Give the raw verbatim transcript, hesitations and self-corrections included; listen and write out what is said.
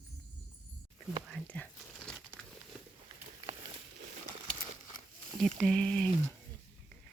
ผึ้งหวานจ้ะ เห็ดแดง